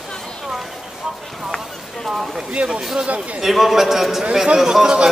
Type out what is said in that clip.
위에 못 틀어잡게. 1번 매트 팀매드.